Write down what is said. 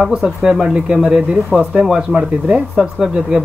ಹಾಗೂ ಸಬ್ಸ್ಕ್ರೈಬ್ ಮಾಡಲಿಕ್ಕೆ ಮರೆಯದಿರಿ. First time watch ಮಾಡ್ತಿದ್ರೆ ಸಬ್ಸ್ಕ್ರೈಬ್ ಜೊತೆಗೆ.